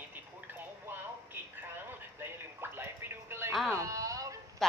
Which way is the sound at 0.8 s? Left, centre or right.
Right.